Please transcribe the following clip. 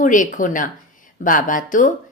রেখো না। বাবা তো।